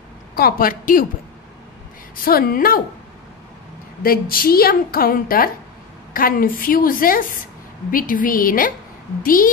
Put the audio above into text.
copper tube. So now the GM counter confuses between these.